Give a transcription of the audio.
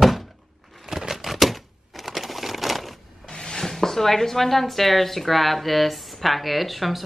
So I just went downstairs to grab this package from